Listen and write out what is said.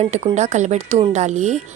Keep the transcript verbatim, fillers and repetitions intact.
అంటకుండా కలబెడుతూ ఉండాలి.